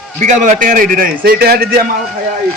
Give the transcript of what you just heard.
বিকালবেলা টেহার রেডি নাই, সেই টেহাটি দিয়ে মাল খাই।